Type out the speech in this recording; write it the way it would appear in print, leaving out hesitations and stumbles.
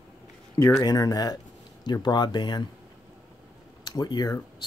Your internet, your broadband, what your